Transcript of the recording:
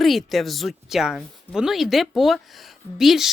Крите взуття. Воно йде по більш